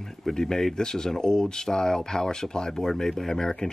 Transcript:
Would be made. This is an old style power supply board made by American.